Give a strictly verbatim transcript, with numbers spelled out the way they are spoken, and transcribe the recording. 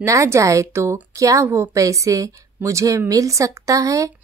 ना जाए तो क्या वो पैसे मुझे मिल सकता है?